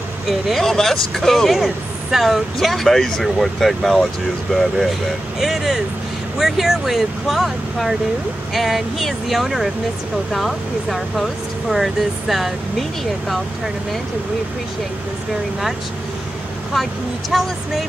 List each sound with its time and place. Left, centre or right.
0.3 s speech: centre
5.4 s speech: centre
17.3 s speech: centre